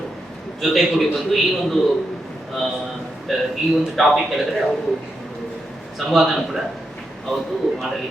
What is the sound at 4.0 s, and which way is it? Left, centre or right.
Speech, centre.